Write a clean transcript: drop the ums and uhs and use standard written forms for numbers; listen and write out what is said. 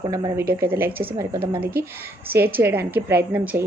మన వీడియోకి అయితే లైక్ చేసి మరి కొంతమందికి షేర్ చేయడానికి ప్రయత్నం చేయండి.